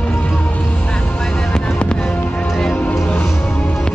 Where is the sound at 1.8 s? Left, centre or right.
Left.